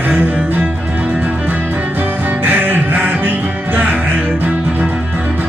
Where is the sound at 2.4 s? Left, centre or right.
Right.